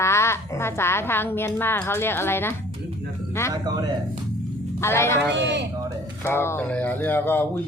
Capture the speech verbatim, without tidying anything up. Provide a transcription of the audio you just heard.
ภาษาทางเมียนมาเขาเรียกอะไรนะ ฮะ อะไรนะ ကောတယ် ကောကလေးเรียกว่าวิ。